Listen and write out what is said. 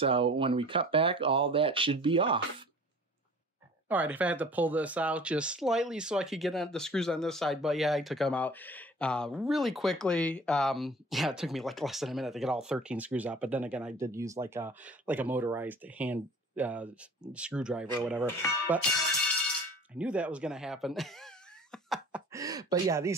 So when we cut back, all that should be off. All right, if I had to pull this out just slightly so I could get the screws on this side, but yeah, I took them out really quickly. Yeah, it took me like less than a minute to get all 13 screws out. But then again, I did use like a motorized hand screwdriver or whatever. But I knew that was going to happen. But yeah, these